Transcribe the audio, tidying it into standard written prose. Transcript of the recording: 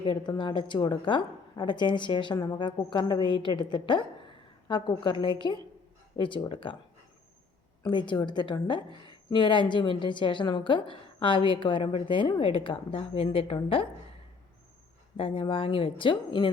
എടുത്തൊന്ന് അടച്ചു കൊടുക്കാം. അടച്ചതിന് ശേഷം നമുക്ക് ആ കുക്കറിന്റെ വെയിറ്റ് എടുത്തിട്ട് ആ കുക്കറിലേക്ക് വെച്ച് കൊടുക്കാം. വെച്ച് കൊടുത്തിട്ടുണ്ട്. ഇനി ഒരു 5 മിനിറ്റിന് ശേഷം നമുക്ക് ആവിയൊക്കെ വരുമ്പോഴത്തേനും എടുക്കാം. ഇതാ വെന്തിട്ടുണ്ട്. ഇതാ ഞാൻ വാങ്ങി വെച്ചു. ഇനി.